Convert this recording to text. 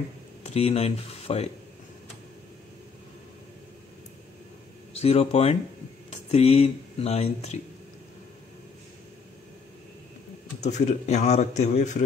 395, 0.393। तो फिर यहाँ रखते हुए फिर।